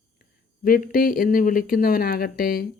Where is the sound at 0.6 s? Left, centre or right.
Left.